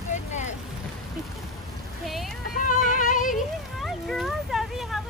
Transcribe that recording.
Goodness. Hey. Hi. Hi, girls. Happy